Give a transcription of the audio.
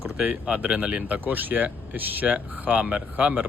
Крутий адреналін. Також є ще Хаммер. Хаммер.